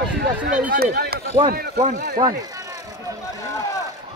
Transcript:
Siga, siga, dice. Juan, Juan, Juan.